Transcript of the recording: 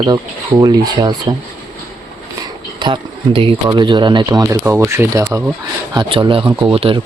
তো ফুল ইসে আছে, থাক দেখি কবে জোড়া নেয়, তোমাদেরকে অবশ্যই দেখাবো। আর চলো এখন কবুতরের।